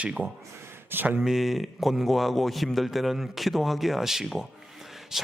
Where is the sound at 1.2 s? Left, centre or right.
Centre.